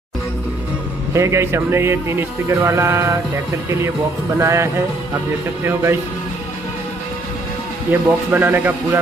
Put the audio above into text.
Hey guys, हमने ये 3 speaker वाला ट्रैक्टर के लिए बॉक्स बनाया है। आप देख सकते हो गाइस, ये बॉक्स बनाने का पूरा।